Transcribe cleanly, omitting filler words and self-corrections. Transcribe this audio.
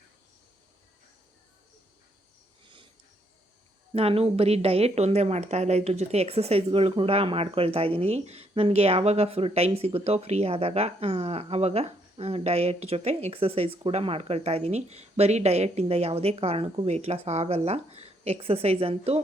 ನಾನು ಬರೀ ಡಯೆಟ್ ಒಂದೇ ಮಾಡ್ತಾಯಿಲ್ಲ, ಇದ್ರ ಜೊತೆ ಎಕ್ಸಸೈಸ್ಗಳು ಕೂಡ ಮಾಡ್ಕೊಳ್ತಾ ಇದ್ದೀನಿ. ನನಗೆ ಯಾವಾಗ ಟೈಮ್ ಸಿಗುತ್ತೋ, ಫ್ರೀ ಆದಾಗ ಆವಾಗ ಡಯೆಟ್ ಜೊತೆ ಎಕ್ಸಸೈಸ್ ಕೂಡ ಮಾಡ್ಕೊಳ್ತಾ ಇದ್ದೀನಿ. ಬರೀ ಡಯೆಟ್ಟಿಂದ ಯಾವುದೇ ಕಾರಣಕ್ಕೂ ವೆಯ್ಟ್ ಲಾಸ್ ಆಗಲ್ಲ. ಎಕ್ಸಸೈಸ್ ಅಂತೂ.